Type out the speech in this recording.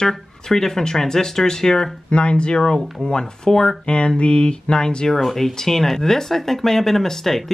Three different transistors here, 9014 and the 9018. This I think may have been a mistake.